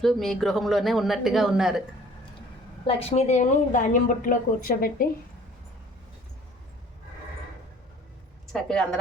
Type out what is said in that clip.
మీ గృహంలోనే ఉన్నట్టుగా ఉన్నారు. లక్ష్మీదేవిని ధాన్యం బుట్టలో కూర్చోబెట్టి చక్కగా అందరూ.